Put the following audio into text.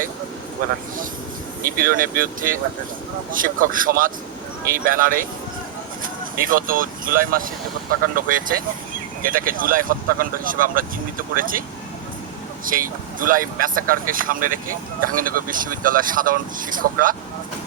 নিপীড়নের বিরুদ্ধে শিক্ষক সমাজ এই ব্যানারে বিগত জুলাই মাসে যে হত্যাকাণ্ড হয়েছে, যেটাকে জুলাই হত্যাকাণ্ড হিসেবে আমরা চিহ্নিত করেছি, সেই জুলাই ম্যাসাকারকে সামনে রেখে জাহাঙ্গীরনগর বিশ্ববিদ্যালয়ের সাধারণ শিক্ষকরা।